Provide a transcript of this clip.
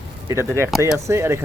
এটা থেকে একটাই আছে। আর এখানে।